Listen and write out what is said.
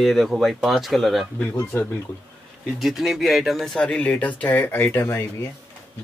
ये देखो भाई 5 कलर है। बिल्कुल सर बिल्कुल, ये जितनी भी आइटम है सारी लेटेस्ट आइटम आई हुई है।